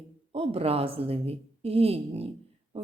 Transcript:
образливі, гідні.